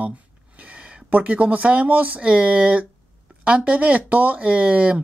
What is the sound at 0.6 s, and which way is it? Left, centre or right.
Speech, right.